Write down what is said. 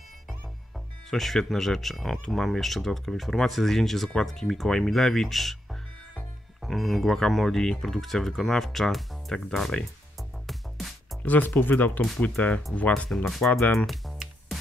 Są świetne rzeczy. O, tu mamy jeszcze dodatkowe informacje. Zdjęcie z okładki Mikołaj Milewicz, Guacamole, produkcja wykonawcza i tak dalej. Zespół wydał tą płytę własnym nakładem.